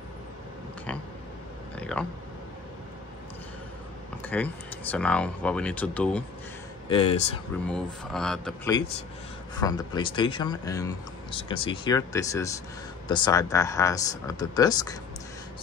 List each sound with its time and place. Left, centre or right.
1.8 s speech: centre
4.2 s speech: centre
6.9 s speech: centre
7.6 s speech: centre
9.6 s speech: centre